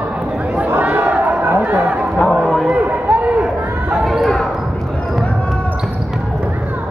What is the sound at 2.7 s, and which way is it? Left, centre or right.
Run, right.